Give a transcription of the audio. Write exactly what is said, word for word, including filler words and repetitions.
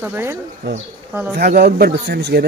سبعين. آه. خلاص. في حاجة أكبر بس إحنا مش جايبينها.